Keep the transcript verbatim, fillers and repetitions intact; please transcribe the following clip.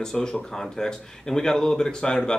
A social context, and we got a little bit excited about.